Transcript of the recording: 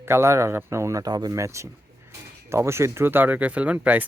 Colour আর আপনার ওড়নাটা হবে ম্যাচিং। তো অবশ্যই দ্রুত অর্ডার করে ফেলবেন। প্রাইস।